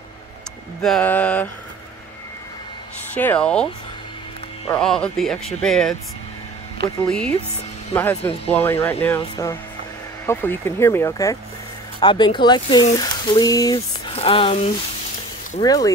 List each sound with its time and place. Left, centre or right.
0.8 s speech: centre
3.2 s speech: centre
4.6 s speech: centre
7.1 s speech: centre; by 14.6 s left
15.6 s speech: centre